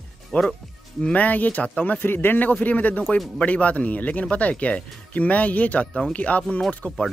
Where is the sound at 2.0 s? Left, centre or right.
Left; by 7.0 s centre.